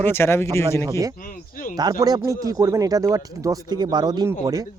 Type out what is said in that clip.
চারা বিক্রি হয়েছে নাকি? তারপরে আপনি কি করবেন, এটা দেওয়ার ঠিক 10 থেকে 12 দিন পরে।